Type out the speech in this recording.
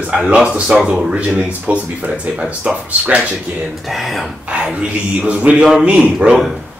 I lost the songs that were originally supposed to be for that tape. I had to start from scratch again. Damn. It was really on me, bro. Yeah.